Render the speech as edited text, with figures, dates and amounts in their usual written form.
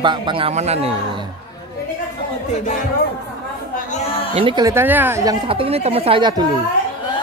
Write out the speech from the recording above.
Pak pengamanan nih. Ini kelihatannya yang satu ini teman saya dulu.